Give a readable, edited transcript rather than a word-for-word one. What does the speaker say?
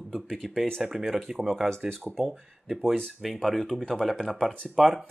do PicPay, sai primeiro aqui, como é o caso desse cupom, depois vem para o YouTube, então vale a pena participar.